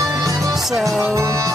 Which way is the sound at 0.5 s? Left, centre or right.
Centre.